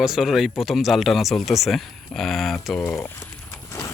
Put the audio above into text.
বছর এই প্রথম জাল টানা চলতেছে। তো।